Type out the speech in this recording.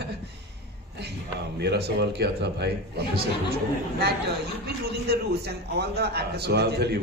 मेरा सवाल क्या था भाई, वापस से पूछो। That you've been ruling the roost and all the actors. So I'll tell you.